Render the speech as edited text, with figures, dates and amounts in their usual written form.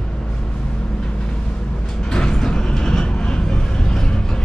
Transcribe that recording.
(no speech)